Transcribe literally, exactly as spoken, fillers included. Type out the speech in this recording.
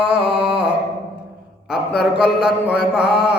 আপনার কল্যাণময় মা।